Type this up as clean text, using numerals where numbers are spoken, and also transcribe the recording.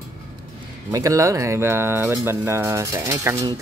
Mấy cánh lớn này bên mình sẽ căng.